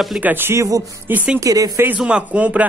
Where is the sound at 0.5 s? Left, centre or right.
Right.